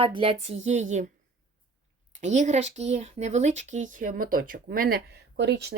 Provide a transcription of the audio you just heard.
Для цієї іграшки невеличкий моточок. У мене коричневий.